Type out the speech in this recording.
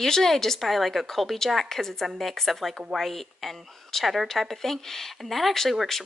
Usually I just buy like a Colby Jack because it's a mix of like white and cheddar type of thing, and that actually works